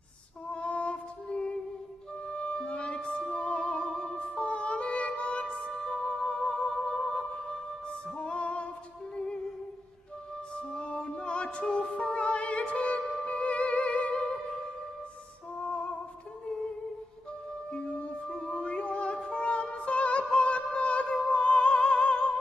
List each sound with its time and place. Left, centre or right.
0.5 s music: left
10.5 s music: left
15.6 s music: left
17.6 s music: left
17.9 s music: left
18.3 s music: left